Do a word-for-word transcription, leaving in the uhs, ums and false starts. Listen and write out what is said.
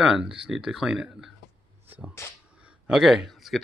Done. Just need to clean it. So, okay, let's get